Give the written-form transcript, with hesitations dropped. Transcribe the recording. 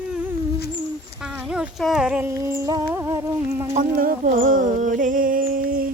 മനുഷ്യരെല്ലാരും ഒന്നുപോലെ.